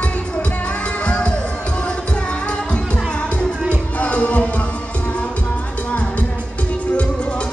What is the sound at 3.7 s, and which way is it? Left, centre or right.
Music, left.